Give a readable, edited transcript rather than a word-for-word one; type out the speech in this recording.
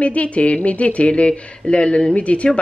L'humidité.